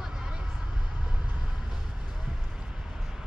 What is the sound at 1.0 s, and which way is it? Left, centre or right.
Vehicle, right.